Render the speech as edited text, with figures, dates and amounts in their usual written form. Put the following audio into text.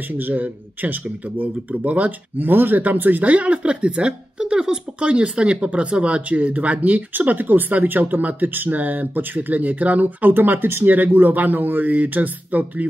Że ciężko mi to było wypróbować. Może tam coś daje, ale w praktyce ten telefon spokojnie jest w stanie popracować 2 dni. Trzeba tylko ustawić automatyczne podświetlenie ekranu, automatycznie regulowaną częstotliwość.